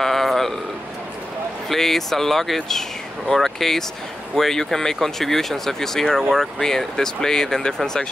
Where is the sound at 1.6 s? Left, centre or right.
Centre.